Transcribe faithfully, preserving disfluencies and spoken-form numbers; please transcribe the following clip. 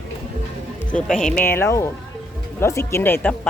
ซื้อไปให้แม่เราเราสิกินได้แต่ปลา